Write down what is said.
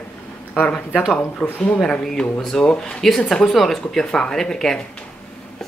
Aromatizzato, ha un profumo meraviglioso. Io senza questo non riesco più a fare perché